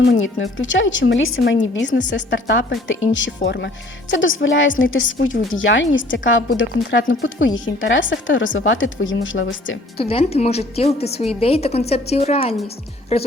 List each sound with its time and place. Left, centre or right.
0.0 s a woman's voice: left
10.0 s a woman's voice: left